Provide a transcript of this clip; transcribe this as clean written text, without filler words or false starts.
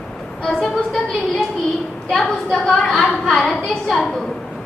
असे पुस्तक लिहिले की त्या पुस्तकावर आज भारत देश चालतो.